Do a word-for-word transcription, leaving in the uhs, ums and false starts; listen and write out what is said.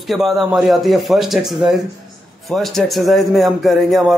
उसके बाद हमारी आती है first exercise. First exercise में हम करेंगे हमारा।